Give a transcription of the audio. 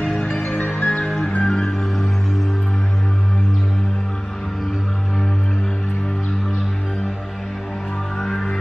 (no speech)